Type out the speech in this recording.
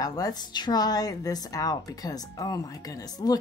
Let's try this out because, oh my goodness, look